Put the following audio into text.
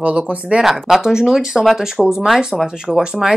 Valor considerável. Batons nudes são batons que eu uso mais, são batons que eu gosto mais.